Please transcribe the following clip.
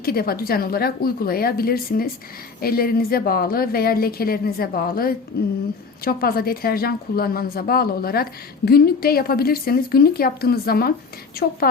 İki defa düzenli olarak uygulayabilirsiniz. Ellerinize bağlı veya lekelerinize bağlı, çok fazla deterjan kullanmanıza bağlı olarak günlük de yapabilirsiniz. Günlük yaptığınız zaman çok fazla